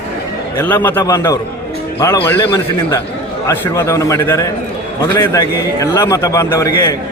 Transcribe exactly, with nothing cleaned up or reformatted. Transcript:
ಎಲ್ಲ ಮತ ಬಾಂಧವರು ಬಹಳ ಒಳ್ಳೆ ಮನಸ್ಸಿನಿಂದ ಆಶೀರ್ವಾದವನ್ನು ಮಾಡಿದ್ದಾರೆ. ಮೊದಲನೇದಾಗಿ ಎಲ್ಲ ಮತ ಬಾಂಧವರಿಗೆ.